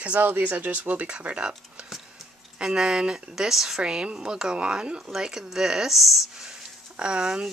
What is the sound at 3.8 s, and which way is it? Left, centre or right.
Speech, centre.